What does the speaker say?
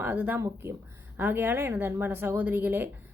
அதுதான் முக்கியம். ஆகையால் எனது அன்பான சகோதரிகளே,